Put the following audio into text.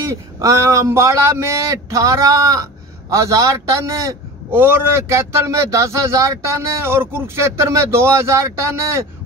अम्बाड़ा में 18,000 टन और कैथल में 10,000 टन और कुरुक्षेत्र में 2,000 टन।